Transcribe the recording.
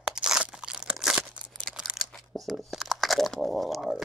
This is definitely one of the harder.